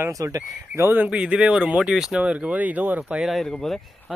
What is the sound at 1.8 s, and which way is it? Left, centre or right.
Speech, centre.